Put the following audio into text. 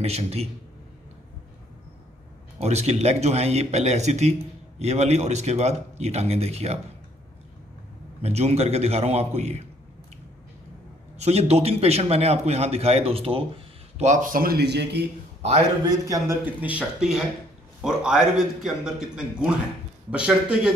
Condition थी। और इसकी लेग जो है ये पहले ऐसी थी, ये वाली, और इसके बाद ये टांगें देखिए आप, मैं जूम करके दिखा रहा हूं आपको ये। सो ये 2-3 पेशेंट मैंने आपको यहां दिखाए दोस्तों, तो आप समझ लीजिए कि आयुर्वेद के अंदर कितनी शक्ति है और आयुर्वेद के अंदर कितने गुण हैं, बशर्ते कि।